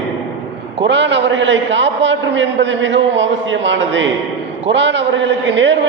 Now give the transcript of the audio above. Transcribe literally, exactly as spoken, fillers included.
குர்ஆன் அவர்களை காப்பாற்றும் என்பது மிகவும் அவசியமானது. குர்ஆன் அவர்களுக்கு நேர்.